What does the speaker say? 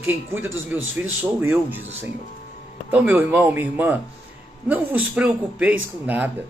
Quem cuida dos meus filhos sou eu, diz o Senhor. Então, meu irmão, minha irmã, não vos preocupeis com nada.